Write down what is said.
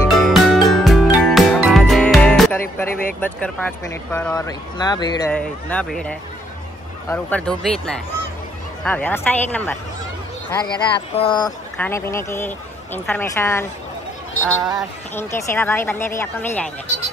हम आ गए करीब करीब 1:05 पर और इतना भीड़ है, इतना भीड़ है और ऊपर धूप भी इतना है। हाँ, व्यवस्था एक नंबर, हर जगह आपको खाने पीने की इंफॉर्मेशन और इनके सेवाभावी बंदे भी आपको मिल जाएंगे।